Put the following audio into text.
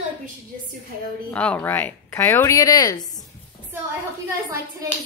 Like we should just do coyote. All right. Coyote it is. So I hope you guys liked today's